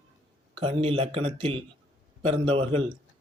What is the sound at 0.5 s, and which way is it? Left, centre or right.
Speech, right.